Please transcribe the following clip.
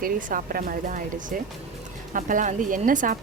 தேடி சாப்பிட்ற மாதிரி தான் ஆயிடுச்சு. அப்போல்லாம் வந்து என்ன சாப்பிட்டு.